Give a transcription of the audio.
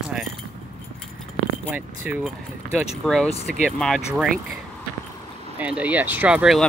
I went to Dutch Bros to get my drink. And yeah, strawberry lemon.